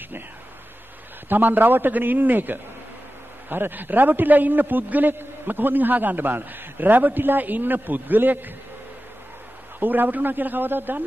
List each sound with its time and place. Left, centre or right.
1.3 s a man's voice: right
9.8 s a man's voice: right